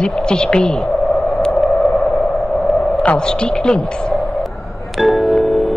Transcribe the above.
70b. Ausstieg links.